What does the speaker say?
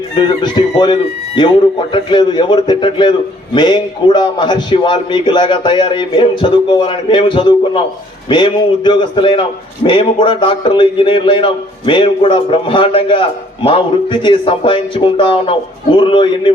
దృష్టికి పోలేదు, ఎవరు కొట్టట్లేదు, ఎవరు తిట్టట్లేదు. మేం కూడా మహర్షి వాల్మీకి లాగా తయారయ్యి మేము చదువుకోవాలని మేము చదువుకున్నాం, మేము ఉద్యోగస్తులైనాం, మేము కూడా డాక్టర్లు ఇంజనీర్లు అయినాం, మేము కూడా బ్రహ్మాండంగా మా వృత్తి చేసి సంపాదించుకుంటా ఉన్నాం. ఊర్లో ఎన్ని